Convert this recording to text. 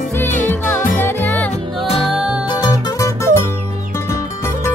Sigo queriendo.